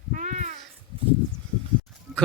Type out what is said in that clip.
હા.